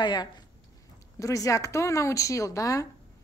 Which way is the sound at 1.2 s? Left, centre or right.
Left.